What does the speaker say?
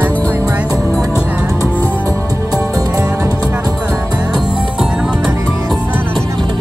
Playing Rising Fortunes, and I just got a bonus. Minimum bet 88 cents. I think I'm going to